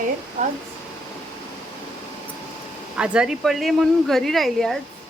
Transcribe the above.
आज आजारी पडली म्हणून घरी राहिली आज.